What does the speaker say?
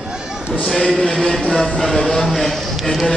Tu sei benedetta fra le donne e benedetto.